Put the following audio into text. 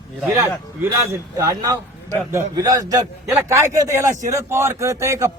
विराज, विराज आडनाव विराज डग. याला काय कळतंय? याला शरद पवार कळतंय का?